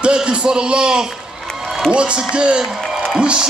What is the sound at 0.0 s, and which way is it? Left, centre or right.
A man's voice, centre.